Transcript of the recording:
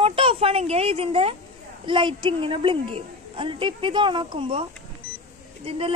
Motor of ആണെങ്കിൽ ഇതിന്റെ light ഇങ്ങനെ ബ്ലിങ്ക് ചെയ്യും. എന്നിട്ട് ഇപ്പം ഇത് ഓണാക്കുമ്പോൾ ഇതിന്റെ